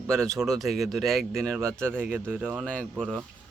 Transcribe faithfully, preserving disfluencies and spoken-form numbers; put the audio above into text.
একবারে ছোট থেকে ধরে একদিনের বাচ্চা থেকে ধরে অনেক বড়।